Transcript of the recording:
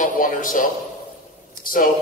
1 or so. So.